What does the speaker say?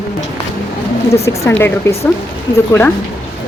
ಇದು 600 ರುಪೀಸು. ಇದು ಕೂಡ.